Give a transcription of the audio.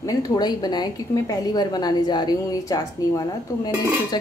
मैंने थोड़ा ही बनाया क्योंकि मैं पहली बार बनाने जा रही हूँ ये चाशनी वाला, तो मैंने सोचा।